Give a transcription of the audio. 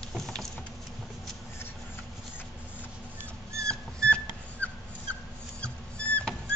(no speech)